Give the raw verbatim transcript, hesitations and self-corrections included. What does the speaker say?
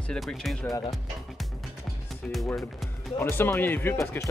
C'est le quick change de Lara. C'est word. On a sûrement rien vu parce que je